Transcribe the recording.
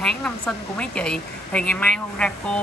Tháng năm sinh của mấy chị. Thì ngày mai Hương ra cô.